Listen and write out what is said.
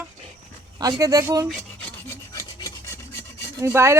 আজকে দেখুন আমি বাইরে।